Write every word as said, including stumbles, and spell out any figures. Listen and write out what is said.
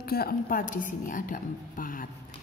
Tiga, empat. Di sini ada empat.